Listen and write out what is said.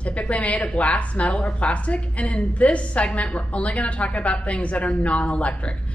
Typically made of glass, metal, or plastic, and in this segment, we're only going to talk about things that are non-electric.